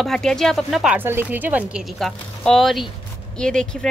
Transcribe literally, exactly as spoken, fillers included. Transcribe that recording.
भाटिया जी आप अपना पार्सल देख लीजिए वन के जी का। और ये देखिए।